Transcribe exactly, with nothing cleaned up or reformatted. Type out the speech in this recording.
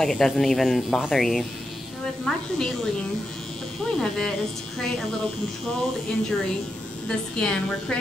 Like it doesn't even bother you. So with microneedling, the point of it is to create a little controlled injury to the skin. We're creating